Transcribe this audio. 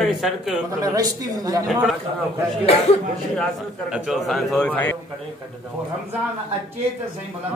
ان ۾ رش ٿي ويندي آهي. اچو سائين ٿوري سائين. پوء رمضان اچي ته سائين ڀلا.